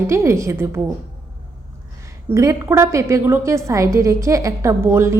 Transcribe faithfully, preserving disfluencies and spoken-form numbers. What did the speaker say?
রেখে দেব। গ্রেট করা পেঁপেগুলোকে সাইডে রেখে একটা বোল।